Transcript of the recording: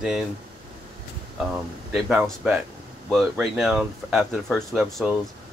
Then they bounce back. But right now, after the first two episodes,